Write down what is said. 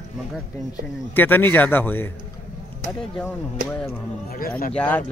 मगर पेंशन। कितनी ज़्यादा होए? अरे जौन हुआ अब हम अंदाज।